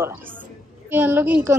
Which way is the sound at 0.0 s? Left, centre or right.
Centre.